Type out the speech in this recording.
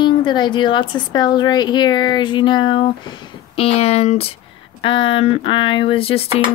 That I do lots of spells right here, as you know, and I was just doing